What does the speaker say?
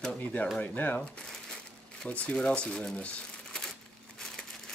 Don't need that right now. Let's see what else is in this.